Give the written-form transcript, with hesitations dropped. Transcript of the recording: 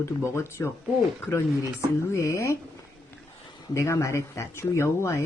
모두 먹어치웠고 그런 일이 있은 후에 내가 말했다. 주 여호와여.